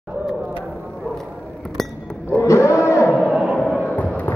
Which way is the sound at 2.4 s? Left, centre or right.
Left.